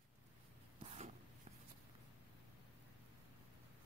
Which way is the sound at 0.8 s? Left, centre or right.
Centre.